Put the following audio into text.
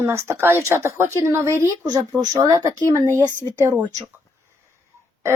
У нас така, дівчата, хоч і не Новий рік уже пройшов, але такий в мене є світерочок.